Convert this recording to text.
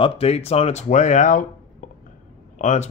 Updates on its way out, on its